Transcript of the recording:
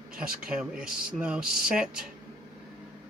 Tascam is now set.